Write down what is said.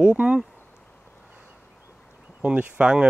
Oben und ich fange